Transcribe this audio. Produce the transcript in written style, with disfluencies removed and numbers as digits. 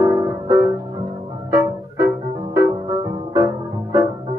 (no speech)